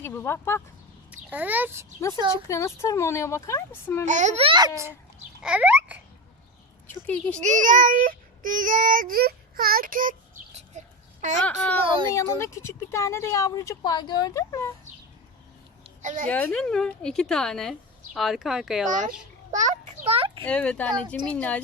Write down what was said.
Gibi bak bak. Evet. Nasıl çıkıyor, nasıl tırmanıyor bakar mısın Mehmet Evet. Efe? Evet. Çok ilginç değil mi? Diğer hareket. Aa, onun yanında küçük bir tane de yavrucuk var, gördün mü? Evet. Gördün mü? İki tane. Arka arkayalar. Bak bak. Evet anneciğim, minnacık.